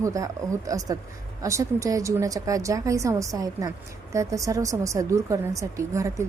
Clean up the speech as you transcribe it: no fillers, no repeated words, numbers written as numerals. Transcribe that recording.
होत असतात. अशा तुमच्या या जीवनाच्या ज्या काही समस्या आहेत ना, त्या त्या सर्व समस्या दूर करण्यासाठी घरातील.